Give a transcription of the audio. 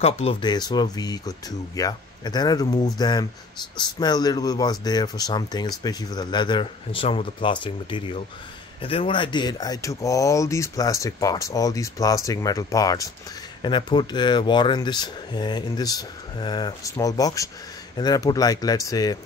Couple of days, for a week or two, yeah. And then I removed them, smell a little bit was there for something, especially for the leather and some of the plastic material. And then what I did, I took all these plastic parts, all these plastic metal parts, and I put water in this small box, and then I put, like, let's say